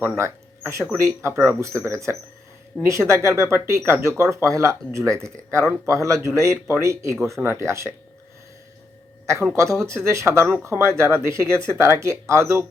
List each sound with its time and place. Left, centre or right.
0.2 s speech: right
9.2 s speech: right